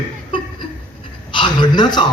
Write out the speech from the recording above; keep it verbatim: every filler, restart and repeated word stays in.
हा रडण्याचा.